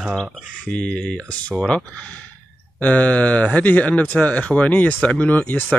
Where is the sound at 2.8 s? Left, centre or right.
Left.